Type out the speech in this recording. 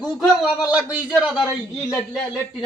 গুখে আমার লাগবে ইজের আধার এই লেট্রিন।